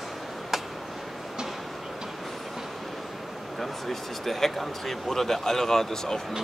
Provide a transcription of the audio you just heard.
Ganz wichtig, der Heckantrieb oder der Allrad ist auch